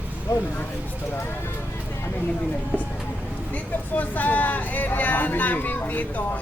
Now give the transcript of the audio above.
Hindi na ilista lahat. Ano yung hindi na ilista? Dito po sa area namin dito,